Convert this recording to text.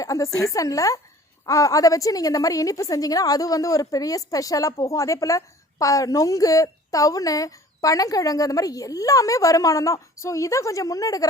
அந்த சீசனில் அதை வச்சு நீங்கள் இந்த மாதிரி இனிப்பு செஞ்சீங்கன்னா அது வந்து ஒரு பெரிய ஸ்பெஷலாக போகும். அதே போல் நொங்கு, தவுனு, பனங்கிழங்கு, அந்த மாதிரி எல்லாமே வருமானம் தான். ஸோ இதை கொஞ்சம் முன்னெடுக்கிற.